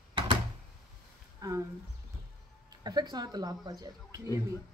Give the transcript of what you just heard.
I feel like it's not the loud part yet. Can you hear me?